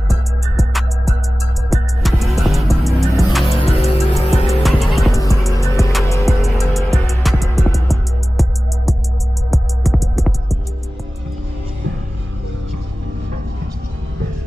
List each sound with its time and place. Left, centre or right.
0.1 s music: centre
3.4 s music: centre
4.0 s music: centre